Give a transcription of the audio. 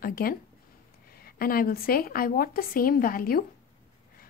Again, and I will say I want the same value.